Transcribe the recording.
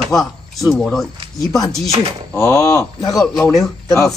的话是我的一半积蓄。哦，那个老刘跟他。